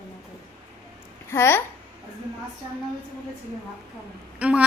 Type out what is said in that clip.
হ্যাঁ, মাছ রান্না হয়েছে বলে ছেলে ভাত খাবে।